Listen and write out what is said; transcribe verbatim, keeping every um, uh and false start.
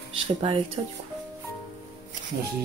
Je serai pas avec toi du coup. J'ai